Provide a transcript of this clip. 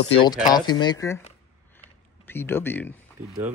The old coffee maker. PW. PW.